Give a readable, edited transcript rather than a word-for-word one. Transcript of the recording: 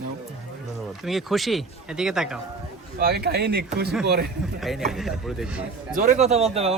ধন্যবাদ। তুমি কি খুশি? এদিকে তাকাও। আগে কাহিনী খুশি পরে। খাইনি আগে, তারপরে দেখবো। জোরে কথা বলতে হবে।